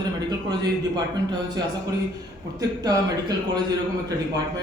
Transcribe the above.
Medical কলেজে এই ডিপার্টমেন্টটা হচ্ছে, আশা করি প্রত্যেকটা মেডিকেল কলেজে এরকম একটা ডিপার্টমেন্ট।